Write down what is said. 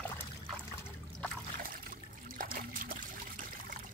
(no speech)